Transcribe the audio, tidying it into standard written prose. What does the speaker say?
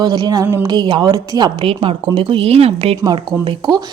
ನಾನು ನಿಮಗೆ ಯಾವ ರೀತಿ ಅಪ್ಡೇಟ್ ಮಾಡ್ಕೊಬೇಕು, ಏನು ಅಪ್ಡೇಟ್ ಮಾಡ್ಕೊಬೇಕು.